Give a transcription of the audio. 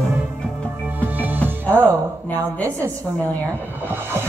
Oh, now this is familiar.